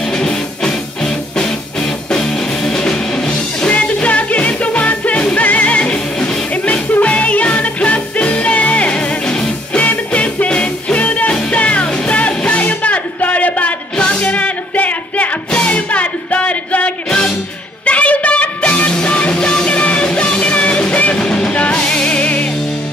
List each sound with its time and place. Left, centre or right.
0.1 s music: centre
3.6 s music: left